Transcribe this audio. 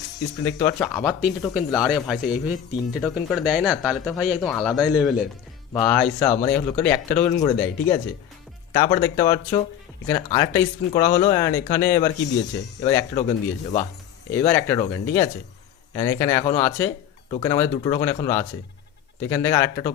Spin দেখতে পাচ্ছ আবার তিনটে টোকেন দিল। আরে ভাই সাহেব, এইভাবে তিনটে টোকেন করে দেয় না, তাহলে তো ভাই একদম আলাদাই লেভেলের ভাই সাহেব, মানে লোকের একটা টোকেন করে দেয়, ঠিক আছে। তারপরে দেখতে পাচ্ছ এখানে আরেকটা স্পিন করা হলো, অ্যান্ড এখানে এবার কি দিয়েছে, এবার একটা টোকেন দিয়েছে, বাহ, এবার একটা টোকেন, ঠিক আছে। অ্যান্ড এখানে এখনও আছে টোকেন, আমাদের দুটো টোকেন এখনও আছে। তো এখান থেকে আরেকটা টোকেন।